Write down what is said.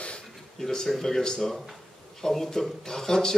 이런 생각해서 아무튼 다 같이.